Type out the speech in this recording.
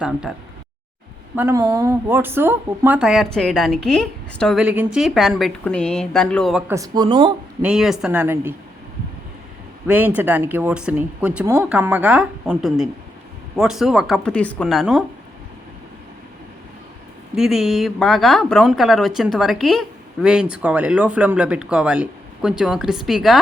ఉంటారు. మనము ఓట్స్ ఉప్మా తయారు చేయడానికి స్టవ్ వెలిగించి ప్యాన్ పెట్టుకుని దానిలో ఒక్క స్పూను నెయ్యి వేస్తున్నానండి. వేయించడానికి ఓట్స్ని కొంచెము కమ్మగా ఉంటుంది. ఓట్స్ ఒక కప్పు తీసుకున్నాను. ఇది బాగా బ్రౌన్ కలర్ వచ్చేంత వరకు వేయించుకోవాలి. లో ఫ్లేమ్లో పెట్టుకోవాలి. కొంచెం క్రిస్పీగా.